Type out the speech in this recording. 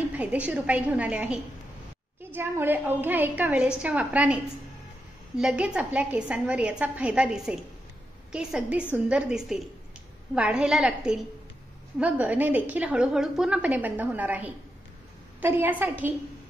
फायदेशीर उपाय घेऊन आले आहे की ज्यामुळे अवघ्या एका वेळेसच्या वापरानेच लगेच आपल्या केसांवर याचा फायदा दिसेल. केस अगदी सुंदर दिसतील, वाढायला लागतील व गळणे देखील हळूहळू पूर्णपणे बंद होणार आहे. तर यासाठी